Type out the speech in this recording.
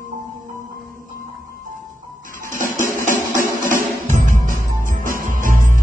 (no speech)